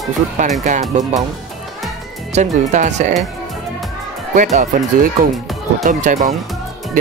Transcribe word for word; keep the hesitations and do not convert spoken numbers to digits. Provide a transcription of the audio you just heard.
Cú sút Panenka bấm bóng. Chân của chúng ta sẽ quét ở phần dưới cùng của tâm trái bóng.